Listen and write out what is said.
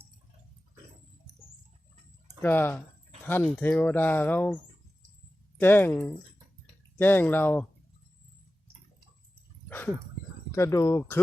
ก็ท่านเทวดาเขา แกล้งเรา ก็ดู